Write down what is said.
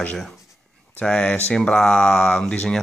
Cioè sembra un disegnatore.